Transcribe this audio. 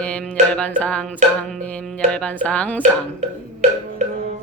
열반상 상님 열반상 상.